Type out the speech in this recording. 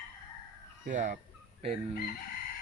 เพื่อเป็น